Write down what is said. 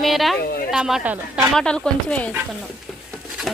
టమాటాలు కొంచెమే వేసుకున్నాం.